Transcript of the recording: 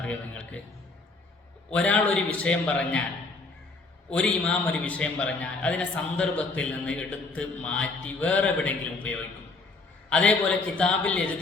അറിയോ നിങ്ങൾക്ക്? ഒരാൾ ഒരു വിഷയം പറഞ്ഞാൽ, ഒരു ഇമാം ഒരു വിഷയം പറഞ്ഞാൽ അതിനെ സന്ദർഭത്തിൽ നിന്ന് എടുത്ത് മാറ്റി വേറെ എവിടെയെങ്കിലും ഉപയോഗിക്കും. അതേപോലെ കിതാബിൽ എഴുതി.